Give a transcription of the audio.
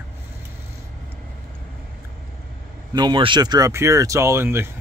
No more shifter up here. It's all in the